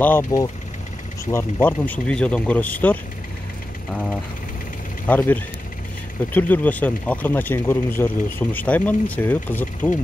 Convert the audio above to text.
Лабо, ушулардын баардыгын ушул видеодон көрөсүздөр. Ар бир түрдүрбөстөн акырына чейин көрүүңүздөрдү сунуштаймын, себеби кызыктуу.